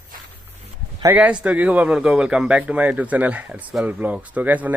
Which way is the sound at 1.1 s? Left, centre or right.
Centre.